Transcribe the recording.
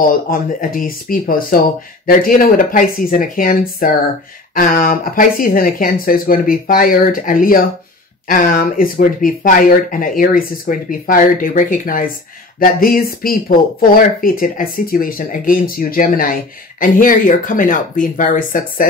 On these people. So they're dealing with a Pisces and a Cancer. A Pisces and a Cancer is going to be fired. A Leo is going to be fired, and an Aries is going to be fired. They recognize that these people forfeited a situation against you, Gemini. And here you're coming out being very successful.